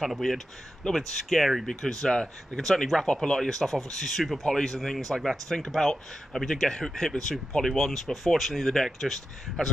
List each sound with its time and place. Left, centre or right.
0.0 s speech: centre
2.0 s speech: centre